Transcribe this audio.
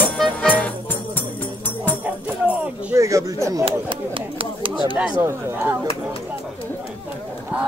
Qui è capriccioso.